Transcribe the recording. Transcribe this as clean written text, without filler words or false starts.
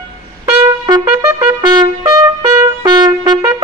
(no speech)